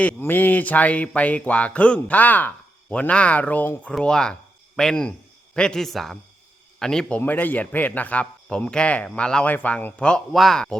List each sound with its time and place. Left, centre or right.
0.2 s a sound: left
3.9 s a man's voice: centre
7.2 s a man's voice: left
10.3 s speech: centre